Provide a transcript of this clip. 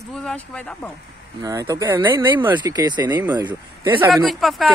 Duas eu acho que vai dar bom. Ah, então nem manjo o que que é isso aí, nem manjo. Tem, sabe, pra ficar.